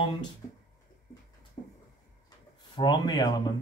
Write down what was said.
From the element.